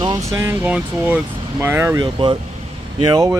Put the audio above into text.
Know what I'm saying? Going towards my area, but yeah, over.